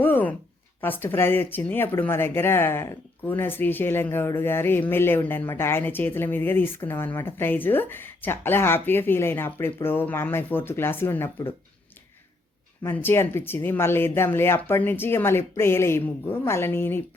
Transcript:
First prize వచ్చింది. అప్పుడు మా దగ్గర కూన శ్రీశైలం గౌడ్ గారు ఎమ్మెల్యే ఉండే అనమాట. ఆయన చేతుల మీదుగా తీసుకున్నాం అనమాట ప్రైజు. చాలా హ్యాపీగా ఫీల్ అయినా అప్పుడు, ఇప్పుడు మా అమ్మాయి 4th క్లాస్లో ఉన్నప్పుడు మంచిగా అనిపించింది. మళ్ళీ వేద్దాంలే అప్పటి నుంచి ఇక మళ్ళీ ఎప్పుడు వేయలే ఈ ముగ్గు. మళ్ళీ నేను.